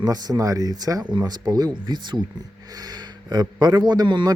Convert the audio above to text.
На сценарії С у нас полив відсутній. Переводимо на